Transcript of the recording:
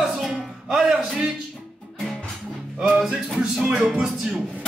Sont allergiques aux expulsions et aux postillons.